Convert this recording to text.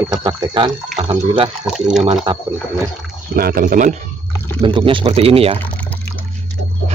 Kita praktekkan, alhamdulillah hasilnya mantap teman-teman ya. Nah teman-teman, bentuknya seperti ini ya.